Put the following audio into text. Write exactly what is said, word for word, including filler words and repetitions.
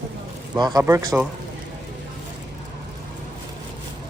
Mga ka-Berks, oh.